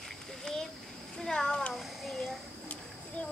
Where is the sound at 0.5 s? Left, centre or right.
Centre.